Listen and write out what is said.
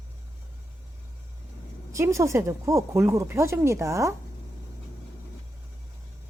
찜솥에 넣고 골고루 펴줍니다.